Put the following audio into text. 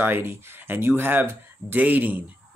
And you have dating.